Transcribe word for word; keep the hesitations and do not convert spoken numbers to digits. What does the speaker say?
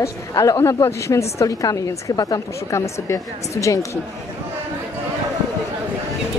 Ale ona była gdzieś między stolikami, więc chyba tam poszukamy sobie studzienki.